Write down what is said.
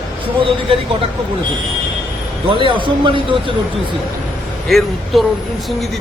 সুবোধ অধিকারী কটাক্ষ করেছেন, দলে অসম্মানিত হচ্ছেন অর্জুন সিং। এর উত্তর অর্জুন সিংই।